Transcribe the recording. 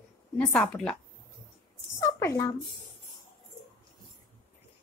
இன்னும் சாப்பிடலாம். சாப்பிடலாம்.